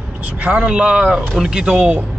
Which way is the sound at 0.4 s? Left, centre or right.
Centre.